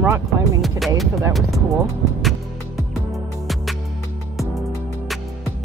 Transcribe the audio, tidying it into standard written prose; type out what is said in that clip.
Rock climbing today, so that was cool.